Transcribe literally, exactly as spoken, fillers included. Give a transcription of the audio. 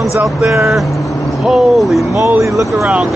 Out there. Holy moly, look around.